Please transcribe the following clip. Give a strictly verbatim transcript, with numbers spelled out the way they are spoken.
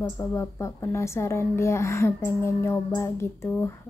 Bapak-bapak penasaran dia pengen nyoba gitu.